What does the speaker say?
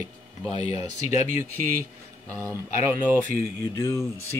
My CW key. I don't know if you do